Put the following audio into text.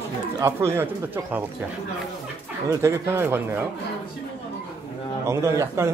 앞으로 그냥 좀 더 쭉 가볼게요. 오늘 되게 편하게 걷네요. 엉덩이 약간.